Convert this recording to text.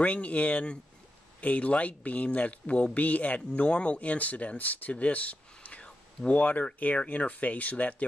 Bring in a light beam that will be at normal incidence to this water-air interface so that there